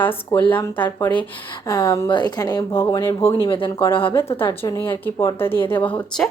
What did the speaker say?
করলাম, তারপরে এখানে ভগবানের ভোগ নিবেদন করা হবে, তো তার জন্যই আর কি পর্দা দিয়ে দেওয়া হচ্ছে।